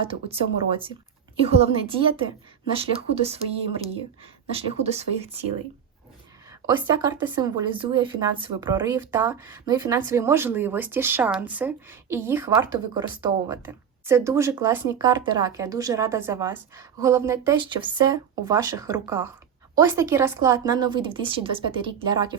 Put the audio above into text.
У цьому році. І головне — діяти на шляху до своєї мрії, на шляху до своїх цілей. Ось ця карта символізує фінансовий прорив та нові фінансові можливості, шанси, і їх варто використовувати. Це дуже класні карти, раки, я дуже рада за вас. Головне те, що все у ваших руках. Ось такий розклад на новий 2025 рік для раків.